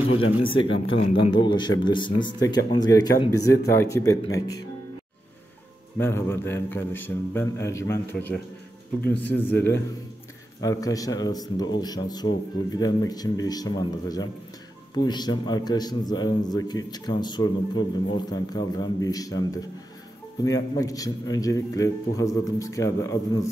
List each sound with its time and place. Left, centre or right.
0.9 s a man's voice: left
5.9 s a man's voice: centre